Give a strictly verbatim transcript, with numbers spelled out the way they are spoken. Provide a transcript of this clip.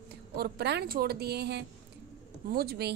और प्राण छोड़ दिए हैं। मुझ में।